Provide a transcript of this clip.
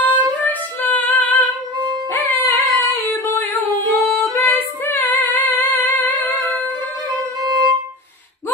Kışlım, ey boyu beste.